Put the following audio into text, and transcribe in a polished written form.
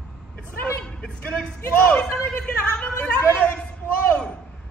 It's gonna explode! You told me something was gonna happen. What's It's gonna explode!